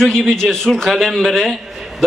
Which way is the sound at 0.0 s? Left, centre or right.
Centre.